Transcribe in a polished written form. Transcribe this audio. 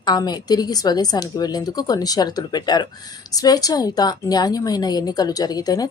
ఆమె తిరిగి స్వదేశానికి వెళ్లేందుకు కొన్ని షరతులు పెట్టారు. స్వేచ్ఛాయుత, న్యాయమైన ఎన్నికలు జరిగితేనే